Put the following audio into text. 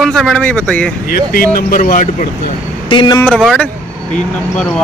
कौन सा मैडम ये बताइए? ये 3 नंबर वार्ड पड़ते हैं। 3 number ward? 3 number.